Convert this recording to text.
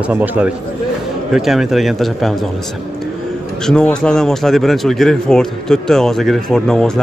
Boshladik. Yo'q, kommentariyaga ham tashlab qo'yamiz xohlasa. Shu novvoslardan boshladik. Birinchi bo'lib Greyford, to'rtta hozir Greyford novvoslar.